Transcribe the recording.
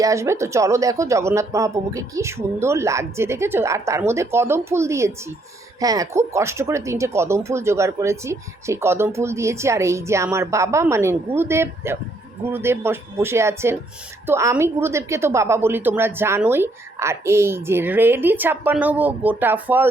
আসবে। তো চলো দেখো জগন্নাথ মহাপ্রভুকে কি সুন্দর লাগছে, দেখেছো? আর তার মধ্যে কদম ফুল দিয়েছি। হ্যাঁ, খুব কষ্ট করে তিনটে কদম ফুল জোগাড় করেছি, সেই কদম ফুল দিয়েছি। আর এই যে আমার বাবা মানে গুরুদেব, গুরুদেব বসে আছেন। তো আমি গুরুদেবকে তো বাবা বলি, তোমরা জানোই। আর এই যে রেডি 56 ভোগ গোটা ফল।